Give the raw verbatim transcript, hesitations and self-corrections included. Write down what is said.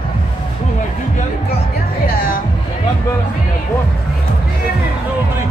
Vroeger had ik Duquel. Ja, ja. Lamberg, Bord. nul drie.